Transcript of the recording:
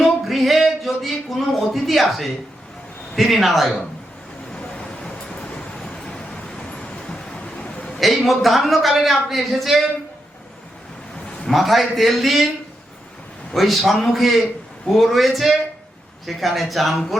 গৃহে যদি কোনো অতিথি আসে তিনি নারায়ণ। এই মধ্যাহ্নকালীনে আপনি এসেছেন, মাথায় তেল দিন, ওই সম্মুখে কুয়ো রয়েছে, সেখানে চান।